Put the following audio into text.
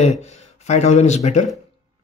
5000 is better.